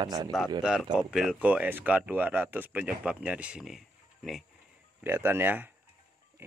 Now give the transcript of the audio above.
Starter Kobelco SK200 penyebabnya di sini. Nih, kelihatan ya.